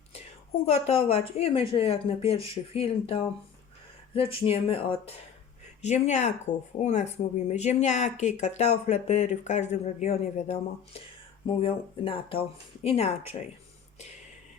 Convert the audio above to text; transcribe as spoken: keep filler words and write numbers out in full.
Ugotować i myślę, jak na pierwszy film, to zaczniemy od ziemniaków. U nas mówimy ziemniaki, kartofle, pyry, w każdym regionie wiadomo, mówią na to inaczej.